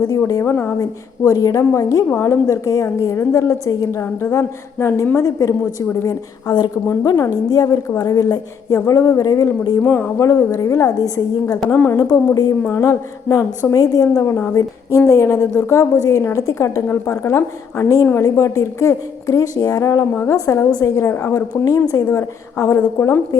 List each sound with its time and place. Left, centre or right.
0.3 s a woman's voice: left
7.0 s a woman's voice: left
9.8 s speech: left
10.2 s a woman's voice: left
11.7 s speech: left
12.1 s a woman's voice: left
12.6 s speech: left
13.7 s a woman's voice: left
14.2 s a woman's voice: left
21.5 s a woman's voice: left
22.1 s a woman's voice: left